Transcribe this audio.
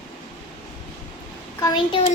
কমেন্টে।